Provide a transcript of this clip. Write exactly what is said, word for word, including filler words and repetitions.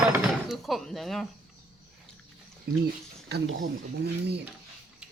คือขมเด้อเนาะ มีดกันบ่คมกับบ่มันมีด.